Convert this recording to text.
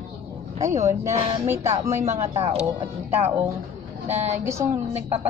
Ayun, na may mga tao at taong na gustong nagpapa.